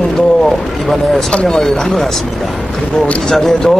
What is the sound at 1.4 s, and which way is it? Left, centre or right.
Speech, centre.